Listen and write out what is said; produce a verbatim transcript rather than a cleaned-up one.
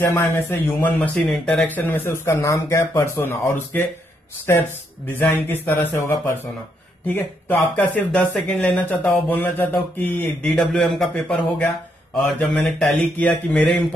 M आई में से, human machine interaction में से उसका नाम क्या है, पर्सोना, और उसके स्टेप्स डिजाइन किस तरह से होगा पर्सोना। ठीक है, तो आपका सिर्फ दस सेकंड लेना चाहता हूँ, बोलना चाहता हूँ कि D W M का पेपर हो गया और जब मैंने टैली किया कि मेरे।